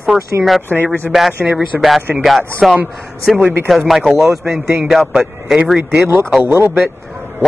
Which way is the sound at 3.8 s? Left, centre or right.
Centre.